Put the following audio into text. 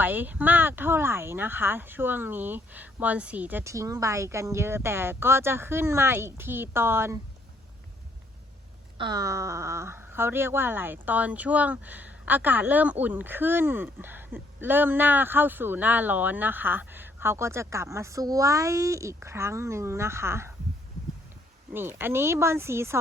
มากเท่าไหร่นะคะ ช่วงนี้บอนสีจะทิ้งใบกันเยอะ แต่ก็จะขึ้นมาอีกทีตอน เขาเรียกว่าอะไร ตอนช่วง อากาศเริ่มอุ่นขึ้น เริ่มหน้าเข้าสู่หน้าร้อนนะคะ เขาก็จะกลับมาสวยอีกครั้งหนึ่งนะคะ นี่ อันนี้บอนสี